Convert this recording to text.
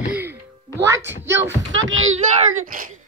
What? You fucking nerd!